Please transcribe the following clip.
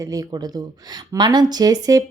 తెలియకూడదు. మనం చేసే.